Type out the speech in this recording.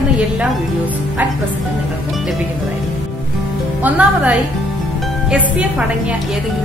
എല്ലാ വീഡിയോസും at present നിങ്ങൾക്ക് ലഭിക്കുന്നതായിരിക്കും. ഒന്നാമതായി SPF അടങ്ങിയ ഏതെങ്കിലും